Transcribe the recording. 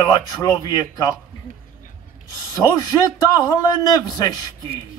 Člověka. Cože tahle nevřeští?